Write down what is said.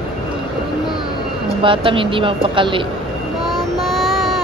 Ang batang hindi mapakali. Mama.